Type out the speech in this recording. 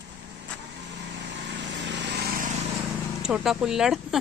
छोटा कुल्लड़।